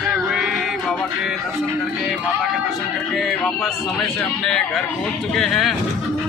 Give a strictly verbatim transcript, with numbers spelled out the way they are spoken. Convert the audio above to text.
हुए बाबा के दर्शन करके, माता के दर्शन करके वापस समय से अपने घर पहुंच चुके हैं।